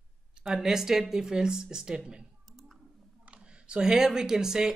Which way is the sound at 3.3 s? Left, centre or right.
Centre.